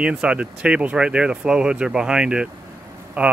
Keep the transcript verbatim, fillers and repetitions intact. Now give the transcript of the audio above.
Inside, the table's right there, the flow hoods are behind it.